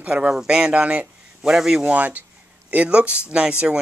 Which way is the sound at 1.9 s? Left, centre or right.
Right.